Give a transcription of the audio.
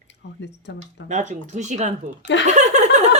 아, 근데 진짜 맛있다. 나중 2시간 후.